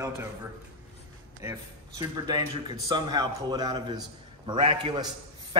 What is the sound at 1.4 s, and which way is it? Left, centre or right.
A man's voice, centre.